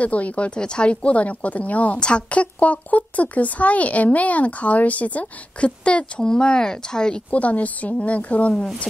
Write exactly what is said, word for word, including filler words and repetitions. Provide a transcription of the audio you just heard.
때도 이걸 되게 잘 입고 다녔거든요. 자켓과 코트 그 사이 애매한 가을 시즌? 그때 정말 잘 입고 다닐 수 있는 그런